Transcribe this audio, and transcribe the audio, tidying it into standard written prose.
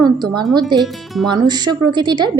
তোমার মধ্যে মনুষ্য প্রকৃতিটা।